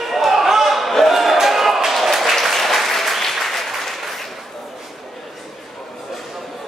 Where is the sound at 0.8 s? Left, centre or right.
Centre.